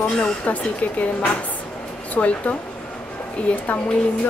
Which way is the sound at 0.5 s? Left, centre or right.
Left.